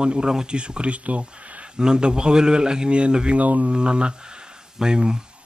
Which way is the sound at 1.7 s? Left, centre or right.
Right.